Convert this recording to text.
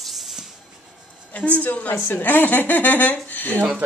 And still not finished. Yep.